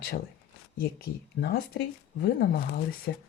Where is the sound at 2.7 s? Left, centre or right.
Left.